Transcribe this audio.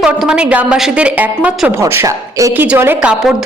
বর্তমানে গ্রামবাসীদের একমাত্র ভরসা। একই জলে কাপড়।